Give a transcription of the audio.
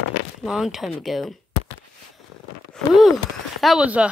Long time ago. Whew, that was a